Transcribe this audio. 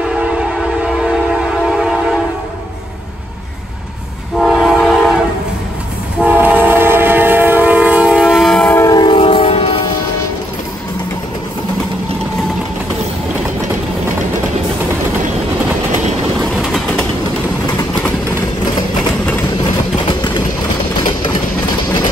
(no speech)